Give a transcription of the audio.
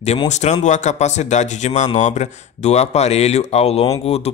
Demonstrando a capacidade de manobra do aparelho ao longo do